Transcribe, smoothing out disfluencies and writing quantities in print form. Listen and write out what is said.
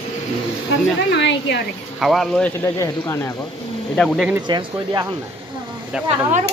তাৰপিছতে নাই এতিয়া। হাৱা লৈ আছিলে যে, সেইটো কাৰণে আকৌ। এতিয়া গোটেইখিনি চেঞ্জ কৰি দিয়া হ'ল নাই? এতিয়া খতম। হাৱাটো।